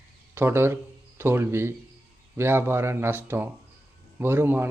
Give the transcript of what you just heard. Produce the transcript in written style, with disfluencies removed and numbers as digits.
தொடர் தோல்வி, வியாபார நஷ்டம், வருமான.